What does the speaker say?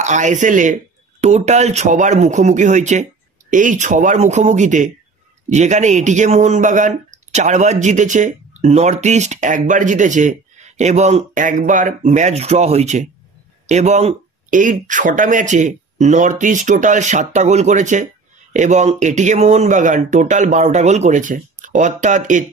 আইএসএলে total 6বার মুখোমুখি হয়েছে। এই 6বার মুখোমুখিতে যেখানে এটিকে মোহনবাগান 4বার জিতেছে, নর্থ ইস্ট একবার জিতেছে এবং একবার ম্যাচ ড্র হয়েছে। এবং এই 6টা ম্যাচে north east total 7টা গোল করেছে এবং এটিকে মোহনবাগান টোটাল 12টা গোল করেছে। অর্থাৎ এর